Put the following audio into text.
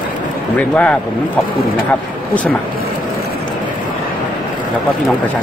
ผมเรียนว่าผมขอบคุณนะครับผู้สมัคร แล้วก็พี่น้องประชา